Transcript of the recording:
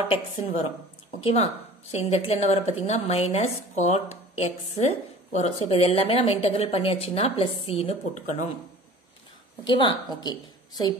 எக்ஸ்ன்னு வரும். ஓகேவா? ஸோ இந்த இடத்துல என்ன வரும் பார்த்தீங்கன்னா minus God X வரும். ஸோ இப்போ இது எல்லாமே நம்ம இன்டெகிரல் பண்ணியாச்சுன்னா பிளஸ் சின்னு போட்டுக்கணும். ஓகேவா? ஓகே. ஸோ.